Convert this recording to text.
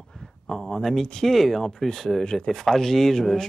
en amitié. En plus, j'étais fragile, je